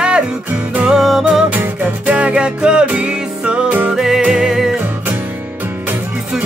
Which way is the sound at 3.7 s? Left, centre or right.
Right.